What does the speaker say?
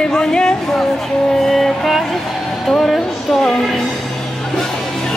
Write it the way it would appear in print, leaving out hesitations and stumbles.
Бы не было человека, который утонет.